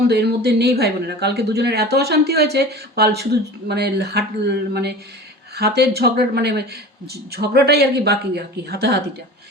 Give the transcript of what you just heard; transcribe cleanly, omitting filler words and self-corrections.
এর মধ্যে নেই ভাই বোনেরা। কালকে দুজনের এত অশান্তি হয়েছে, শুধু মানে মানে হাতের ঝগড়া, মানে ঝগড়াটাই আর কি বাকি আর কি, হাতাহাতিটা।